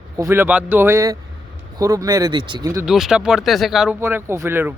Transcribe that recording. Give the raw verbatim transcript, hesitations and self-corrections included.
কফিলে বাধ্য হয়ে খুরুপ মেরে দিচ্ছে, কিন্তু দোষটা পড়তেছে কার উপরে? কফিলের উপরে।